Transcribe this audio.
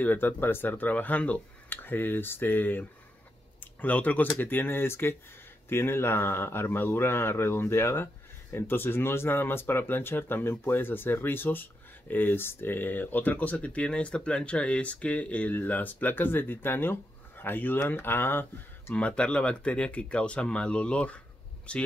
Libertad para estar trabajando. La otra cosa que tiene es que tiene la armadura redondeada, entonces no es nada más para planchar, también puedes hacer rizos. Otra cosa que tiene esta plancha es que las placas de titanio ayudan a matar la bacteria que causa mal olor. ¿Sí?